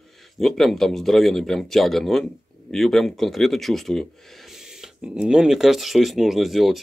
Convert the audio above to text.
Не вот прям там здоровенная прям тяга, но ее прям конкретно чувствую. Но мне кажется, что здесь нужно сделать.